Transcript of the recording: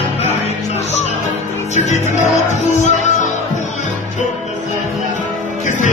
Tu quittes mon pouvoir pour une.